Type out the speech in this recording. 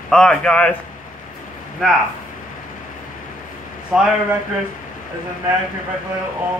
Alright guys, now, Sire Records is an American record label owned